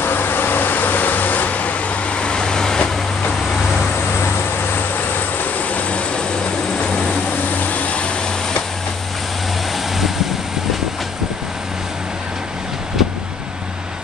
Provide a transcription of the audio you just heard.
(no speech)